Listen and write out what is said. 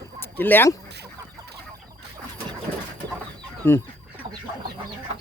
กินแหลง